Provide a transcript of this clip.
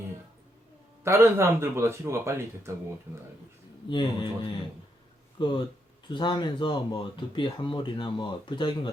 다른 사람들보다 치료가 빨리 됐다고 저는 알고 있어요. 저 같은 경우는. 그 주사하면서 뭐 두피 함몰이나 뭐 부작용.